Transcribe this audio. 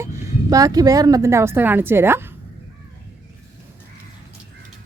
ബാക്കി വേറെണ്ണത്തിന്റെ അവസ്ഥ കാണിച്ചു തരാം.